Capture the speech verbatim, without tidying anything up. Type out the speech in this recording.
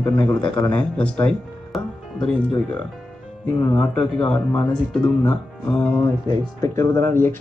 කරන ඒගොල්ලෝ දැකලා නැහැ, ෆස්ට් ටයිම්. හොඳට එන්ජොයි කරා. ඉතින් ආර්ට් වර්ක් එක මානසික්ට දුන්නා. මම එක්ස්පෙක්ට් කරපු තරම් රියැක්ෂන්.